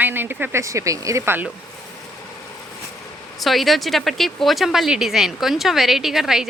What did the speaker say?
995 plus shipping. ఇది పళ్ళు. So ఇది వచ్చేటప్పటికి పోచంపల్లి డిజైన్, కొంచెం వెరైటీగా ట్రై.